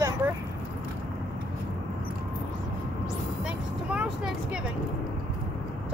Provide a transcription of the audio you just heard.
November. Tomorrow's Thanksgiving.